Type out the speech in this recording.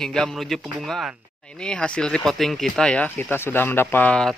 hingga menuju pembungaan. Nah, ini hasil repotting kita ya. Kita sudah mendapat